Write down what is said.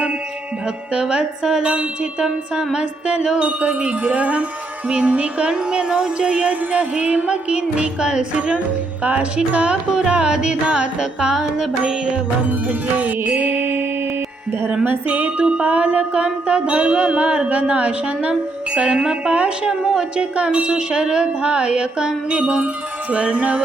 भक्तवत्सलं स्थितं समस्तलोकविग्रहं विन्निकर्म्यनोजयज्ञहेमकिन्निकलशिरं काशिकापुरादिनाथकालभैरवं भजे। धर्मसेतुपालकं तद्धर्ममार्गनाशनं कर्मपाशमोचकं सुशरधायकं विभुं।